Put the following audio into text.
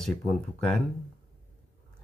Meskipun bukan.